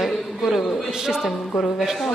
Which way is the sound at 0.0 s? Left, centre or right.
Centre.